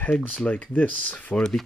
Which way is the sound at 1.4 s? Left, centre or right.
Centre.